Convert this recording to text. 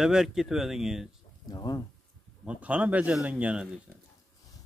Berib ketaverdingiz. Yo'q. Man qani bajarilgani deysan.